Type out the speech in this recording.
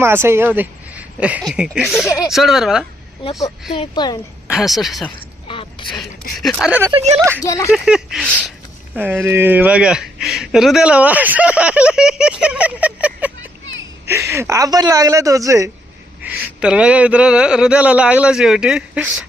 असं येऊ दे, सोड बरं मला. नको, तुम्ही पळण. हा, सोड सोड. सोडला. अरे अरे, गेला. गेला. अरे बघा, हृदयाला वास आलाय. आपण लागला तोच आहे. तर बघा मित्रांनो, हृदयाला लागला शेवटी.